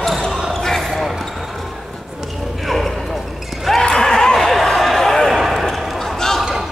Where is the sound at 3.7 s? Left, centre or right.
Centre.